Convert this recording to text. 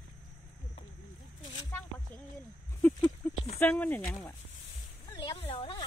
นี่มันซังปลาเข็งอยู่นี่ ซังมันเห็นหยังวะ มันแหลมแล้วทั้งหลั